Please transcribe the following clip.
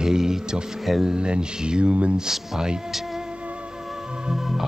Hate of hell and human spite.